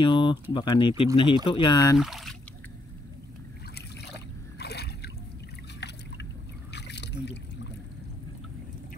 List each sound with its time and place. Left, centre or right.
0.0 s speech: centre
2.0 s speech: centre
4.6 s a sound: left
6.7 s trickle: left